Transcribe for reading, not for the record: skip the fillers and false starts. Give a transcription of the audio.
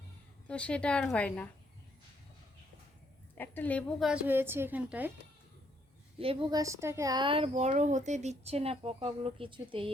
তো সেটা আর হয় না। একটা লেবু গাছ হয়েছে এখানটায়, লেবু গাছটাকে আর বড় হতে দিচ্ছে না পোকাগুলো কিছুতেই।